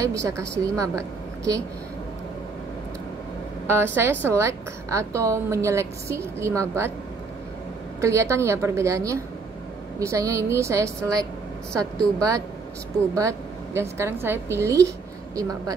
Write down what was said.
Bisa kasih 5 baht. Oke. Saya select atau menyeleksi 5 baht. Kelihatan ya perbedaannya. Misalnya ini saya select 1 baht, 10 baht, dan sekarang saya pilih 5 baht.